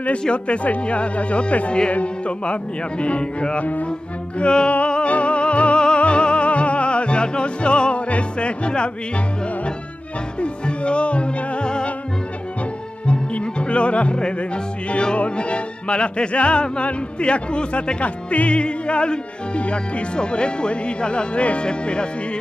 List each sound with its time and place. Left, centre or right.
0.2 s music: left
1.9 s speech: left
4.4 s music: left
10.4 s music: left
13.0 s music: left